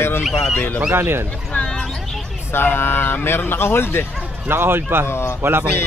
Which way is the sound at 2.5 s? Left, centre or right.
Left.